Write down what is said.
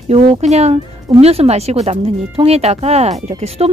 요 그냥 음료수 마시고 남는 이 통에다가 이렇게 수돗.